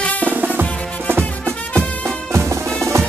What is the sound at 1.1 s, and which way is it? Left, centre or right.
Music, right.